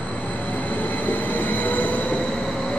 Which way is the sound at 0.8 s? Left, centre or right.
Left.